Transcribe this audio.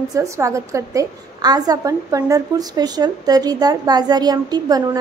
स्वागत करते. आज आपण पंढरपूर स्पेशल तर्रीदार बाजारी आमटी बनवणार.